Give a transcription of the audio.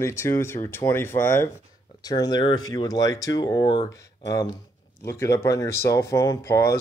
22 through 25. Turn there if you would like to, or look it up on your cell phone, pause.